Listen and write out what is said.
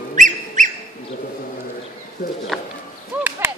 Super!